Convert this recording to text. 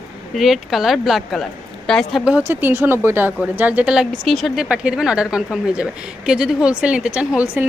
Red colour, black colour. Price থাকবে হচ্ছে 390 টাকা করে। যার যেটা লাগবে স্ক্রিনশট দিয়ে পাঠিয়ে দেবেন, অর্ডার কনফার্ম হয়ে যাবে। কেউ যদি হোলসেল নিতে চান, হোলসেল।